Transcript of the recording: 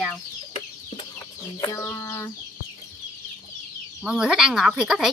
Mình cho mọi người thích ăn ngọt thì có thể.